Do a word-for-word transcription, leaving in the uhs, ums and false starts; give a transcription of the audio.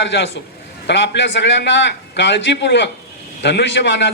असो, तर आपल्या सगळ्यांना काळजीपूर्वक धनुष्यबाणाचा.